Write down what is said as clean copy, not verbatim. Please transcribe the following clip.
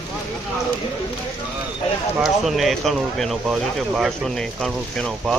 1291 રૂપિયાનો ભાવ છે, 1291 રૂપિયાનો ભાવ.